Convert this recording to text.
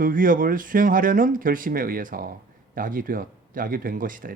그 위협을 수행하려는 결심에 의해서 야기된 것이다.